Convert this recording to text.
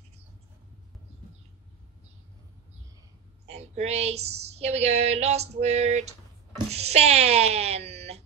And Grace. Here we go. Last word. Fan.